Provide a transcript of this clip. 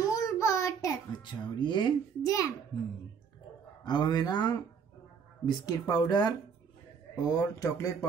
Amul butter. अच्छा, और ये जैम। अब हमें ना बिस्किट पाउडर और चॉकलेट।